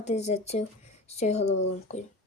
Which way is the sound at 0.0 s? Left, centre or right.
Left.